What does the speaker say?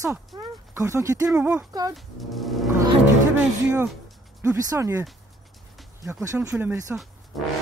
Cartoon Cat değil mi bu? Cartoon Cat'e benziyor. Dur bir saniye. Yaklaşalım şöyle Melisa.